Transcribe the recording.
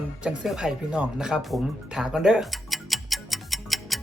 จังเสื้อไผ่พี่น้องนะครับผมถาก่อนเด้อ